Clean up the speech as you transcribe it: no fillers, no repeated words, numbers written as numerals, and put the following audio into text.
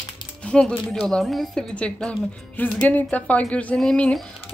Ne olur biliyorlar mı? Ne sevecekler mi? Rüzgar'ın ilk defa göreceğine eminim.